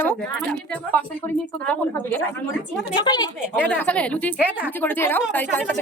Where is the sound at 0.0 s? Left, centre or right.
Centre.